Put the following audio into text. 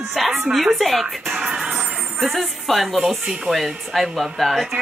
Best music! This is fun little sequence. I love that.